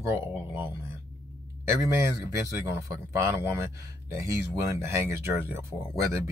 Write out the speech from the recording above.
Grow old alone, man. Every man's eventually gonna fucking find a woman that he's willing to hang his jersey up for, whether it be